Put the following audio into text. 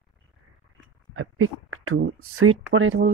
I pick two sweet potato.